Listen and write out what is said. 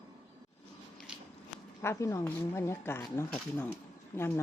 พาพี่น้องเบิ่งบรรยากาศเนาะค่ะพี่น้อง ยาม